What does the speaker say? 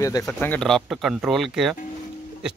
ये देख सकते हैं कि ड्राफ्ट कंट्रोल के इस।